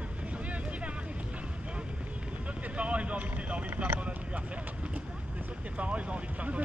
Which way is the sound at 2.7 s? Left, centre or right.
Right.